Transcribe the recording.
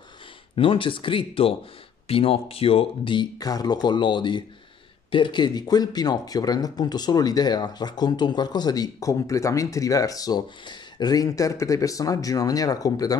Non c'è scritto Pinocchio di Carlo Collodi, perché di quel Pinocchio prende appunto solo l'idea, racconta un qualcosa di completamente diverso, reinterpreta i personaggi in una maniera completamente